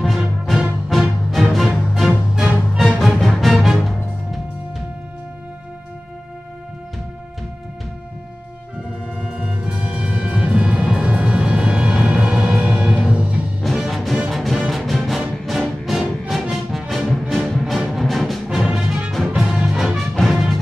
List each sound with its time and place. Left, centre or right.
0.0 s music: centre
9.2 s music: centre
13.6 s music: centre